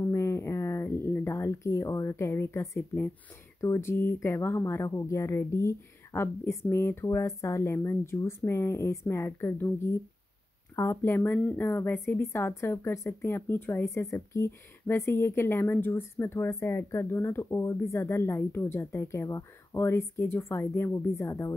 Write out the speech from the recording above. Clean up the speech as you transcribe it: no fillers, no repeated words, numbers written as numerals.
में डाल के और कहवे का सिप लें। तो जी कहवा हमारा हो गया रेडी। अब इसमें थोड़ा सा लेमन जूस मैं इसमें ऐड कर दूँगी। आप लेमन वैसे भी साथ सर्व कर सकते हैं, अपनी चॉइस है सबकी। वैसे ये कि लेमन जूस इसमें थोड़ा सा ऐड कर दो ना तो और भी ज़्यादा लाइट हो जाता है कहवा और इसके जो फ़ायदे हैं वो भी ज़्यादा हो।